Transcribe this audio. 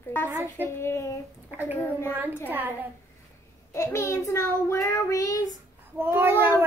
Hakuna Matata. It means no worries for the